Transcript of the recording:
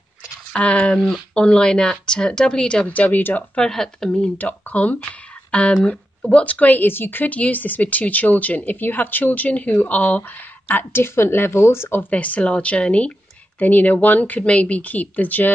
Online at www.farhatamin.com. What's great is you could use this with two children. If you have children who are at different levels of their Salah journey, then, you know, one could maybe keep the